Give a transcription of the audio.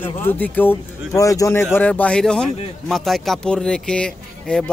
যদি কেউ প্রয়োজনে ঘরের বাহিরে হন, মাথায় কাপড় রেখে।